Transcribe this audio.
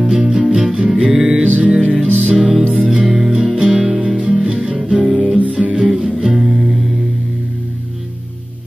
Isn't it something? Nothing wins.